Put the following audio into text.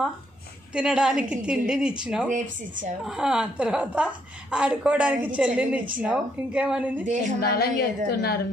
తినడానికి తిండిని ఇచ్చినావు, గ్రేప్స్ ఇచ్చావు, తర్వాత ఆడుకోవడానికి చెల్లిని ఇచ్చినావు, ఇంకేమనింది? చెప్తున్నారు.